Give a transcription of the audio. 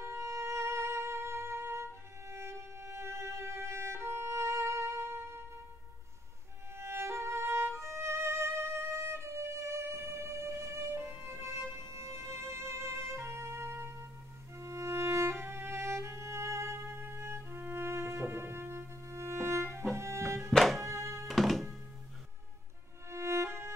Let's have a look.